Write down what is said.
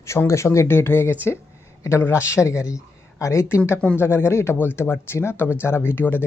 সঙ্গে সঙ্গে ডেট হয়ে গেছে। এটা হলো রাজশাহীর গাড়ি। আর এই তিনটা কোন জায়গার গাড়ি এটা বলতে পারছি না, তবে যারা ভিডিওটা।